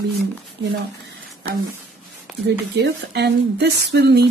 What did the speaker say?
Been, I'm going to give, and this will need